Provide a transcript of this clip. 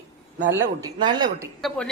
നല്ല കുട്ടി, നല്ല കുട്ടി. പൊന്നെ.